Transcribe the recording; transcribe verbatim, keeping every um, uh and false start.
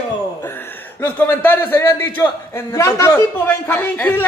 Los comentarios se habían dicho en el Ya está partido- tipo Benjamín Gil.